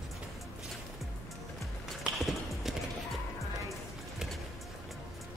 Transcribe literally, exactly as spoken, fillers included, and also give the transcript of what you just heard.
Nice.